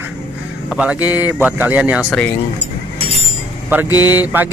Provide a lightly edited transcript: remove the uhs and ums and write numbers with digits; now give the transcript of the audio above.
Apalagi buat kalian yang sering pergi pagi.